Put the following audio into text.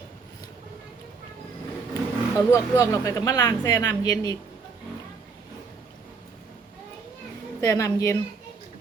เอาลวกลวกเราไปกับมะลางแช่น้ำเย็นอีก แช่น้ำเย็น